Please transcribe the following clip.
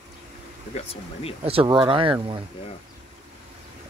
They've got so many of them. That's a wrought iron one. Yeah.